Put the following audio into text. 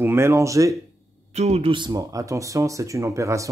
Vous mélangez tout doucement. Attention, c'est une opération.